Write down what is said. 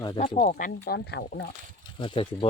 มาพ้อกันตอนเฒ่าเนาะ ว่าแต่สิบ่